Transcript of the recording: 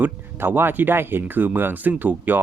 ษย์ทว่าที่ได้เห็นคือเมืองซึ่งถูกยอ